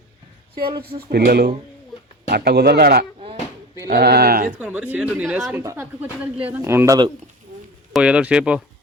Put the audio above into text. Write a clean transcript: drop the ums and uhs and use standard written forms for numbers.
పిల్లలు అట్ట కుదరదాడా? ఉండదు. ఏదో షేపు.